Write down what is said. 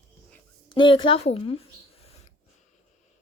นี่ครับผม